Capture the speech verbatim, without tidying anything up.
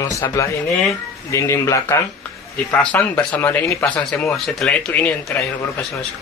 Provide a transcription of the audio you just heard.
Sebelah ini dinding belakang dipasang bersama dengan ini, pasang semua. Setelah itu ini yang terakhir baru kasih masuk.